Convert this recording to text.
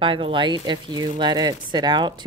By the light if you let it sit out too.